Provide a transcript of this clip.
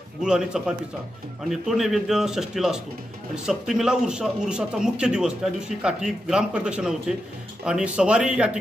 गुळ आणि चपातीचा, आणि तो नैवेद्य षष्टीला असतो. आणि सप्तमीला उरुसाचा मुख्य दिवस, त्या दिवशी काठी ग्राम प्रदक्षिणा होते आणि सवारी या.